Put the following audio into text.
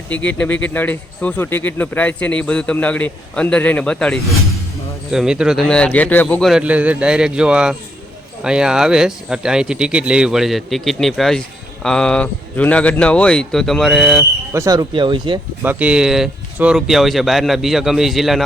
Ticket ને બિકિટ આગળ શું શું ટિકિટનું પ્રાઇસ છે ને એ બધું તમને આગળ અંદર જઈને બતાડીશું. તો મિત્રો, તમે ગેટવે પૂગો ને એટલે ડાયરેક્ટ જો આ અહીંયા આવે, એટલે અહીંથી ટિકિટ લેવી પડે છે. ટિકિટની પ્રાઇસ જુનાગઢના હોય તો તમારે 50 રૂપિયા હોય છે, બાકી 100 રૂપિયા હોય છે બહારના બીજા ગમે એ જિલ્લાના.